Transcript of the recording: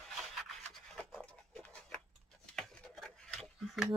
This is